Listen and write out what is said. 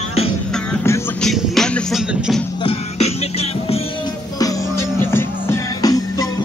As I keep running from the truth.